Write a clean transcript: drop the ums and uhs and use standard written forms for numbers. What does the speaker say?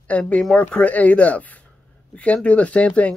And be more creative. You can't do the same thing.